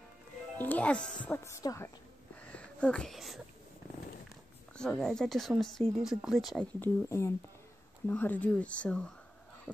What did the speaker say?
Yes, let's start. Okay, so guys, I just want to see there's a glitch I could do, and I know how to do it, so.